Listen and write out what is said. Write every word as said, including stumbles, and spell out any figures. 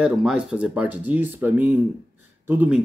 Mais fazer parte disso, para mim tudo mentira.